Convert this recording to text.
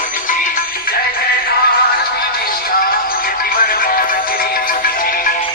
जय जय आरती.